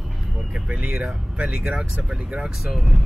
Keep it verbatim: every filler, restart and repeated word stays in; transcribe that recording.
Porque peligra, peligroso, peligroso.